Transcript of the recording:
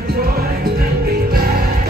Rejoice and be glad.